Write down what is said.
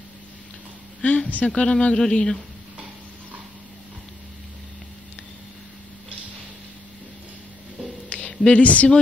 Sei ancora magrolino. Bellissimo.